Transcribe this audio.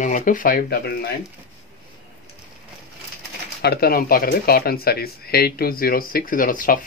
உங்களுக்கு 599. அடுத்து நம்ம பார்க்குறது காட்டன் சாரீஸ் 8206. இதோட ஸ்டஃப்.